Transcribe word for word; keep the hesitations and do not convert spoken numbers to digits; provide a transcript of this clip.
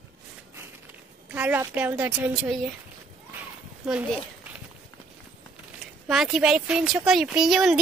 હાલો આપણે અંદર જઈને જોઈએ મંદિર. માંથી મારી ફ્રેન્ડ છોકરી પીયું.